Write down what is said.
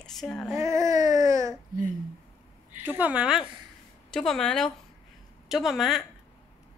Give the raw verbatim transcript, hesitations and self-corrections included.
เสื้ออะไร จุ๊บหมามาบ้าง จุ๊บหมามาเร็ว จุ๊บหมามา